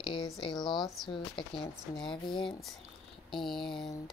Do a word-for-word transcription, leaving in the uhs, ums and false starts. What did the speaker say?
Is a lawsuit against Navient and.